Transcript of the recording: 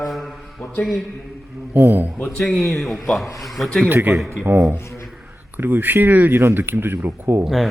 멋쟁이. 멋쟁이 오빠. 멋쟁이 되게 오빠 느낌. 그리고 휠 이런 느낌도 좀 그렇고. 네.